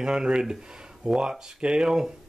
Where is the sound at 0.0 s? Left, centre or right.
Centre.